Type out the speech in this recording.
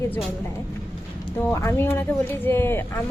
জল দেয়। তো আমি ওনাকে বলি যে।